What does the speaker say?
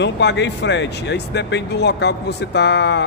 Não paguei frete. Aí isso depende do local que você tá.